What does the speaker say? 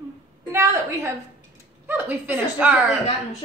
Now that we finished our